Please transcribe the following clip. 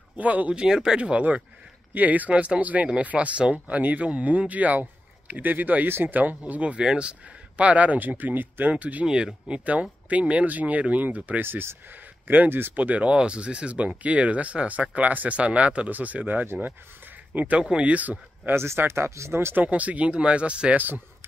O dinheiro perde valor. E é isso que nós estamos vendo, uma inflação a nível mundial. E devido a isso, então, os governos pararam de imprimir tanto dinheiro. Então, tem menos dinheiro indo para esses grandes poderosos, esses banqueiros, essa classe, essa nata da sociedade, né? Então, com isso, as startups não estão conseguindo mais acesso.